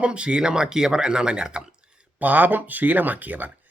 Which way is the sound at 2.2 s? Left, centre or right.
Right.